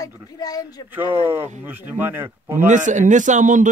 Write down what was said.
Çok Müslümanı. Nese amon.